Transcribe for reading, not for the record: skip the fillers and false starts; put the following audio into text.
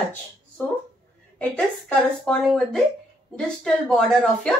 So it is corresponding with the distal border of your